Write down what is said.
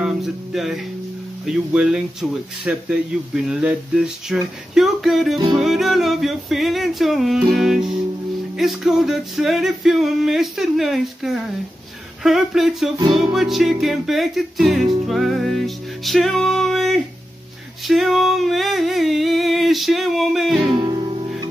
Times a day. Are you willing to accept that you've been led astray? You gotta put all of your feelings on ice. It's cold outside if you a Mr. Nice Guy. Her plate's so full, but she came back to this twice. She want me, she want me, she want me.